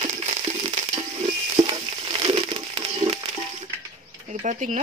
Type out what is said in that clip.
இது பார்த்திங்கன்னா